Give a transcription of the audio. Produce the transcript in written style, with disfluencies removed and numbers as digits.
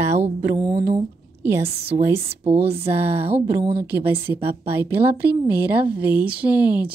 O Bruno e a sua esposa. O Bruno que vai ser papai pela primeira vez, gente.